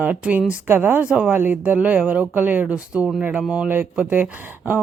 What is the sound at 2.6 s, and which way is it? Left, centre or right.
Speech, centre.